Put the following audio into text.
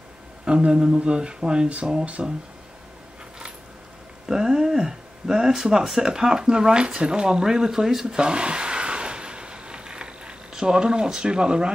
And then another flying saucer. There, so that's it. Apart from the writing, oh, I'm really pleased with that. So I don't know what to do about the writing.